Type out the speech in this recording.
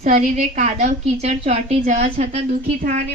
શરીરે કાદવ કીચડ ચોંટી જવા છતાં દુઃખી થવાની.